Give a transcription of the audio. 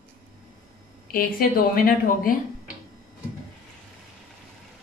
1 से 2 मिनट हो गए।